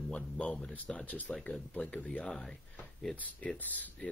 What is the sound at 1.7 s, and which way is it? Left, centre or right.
Speech, left.